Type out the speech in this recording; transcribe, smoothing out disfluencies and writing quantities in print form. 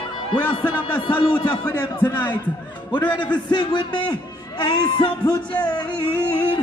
We are sending up the salute for them tonight. We ready to sing with me? Ain't some Jane.